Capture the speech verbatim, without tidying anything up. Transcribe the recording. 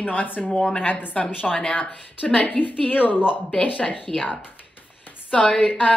Nice and warm and have the sunshine out to make you feel a lot better here. So uh,